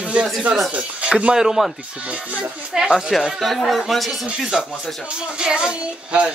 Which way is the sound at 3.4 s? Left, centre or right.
Centre.